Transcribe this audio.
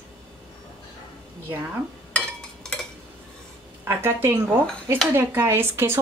Ya. Acá tengo, esto de acá es queso